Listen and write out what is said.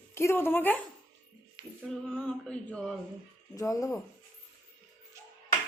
কি দেবো তোমাকে? কিছু নেবো না, আমাকে ওই জল। জল দেবো?